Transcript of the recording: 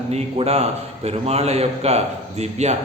అన్నీ కూడా పెరుమాళ్ళ యొక్క దివ్య.